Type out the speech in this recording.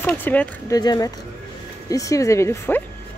Centimètres de diamètre. Ici, vous avez le fouet.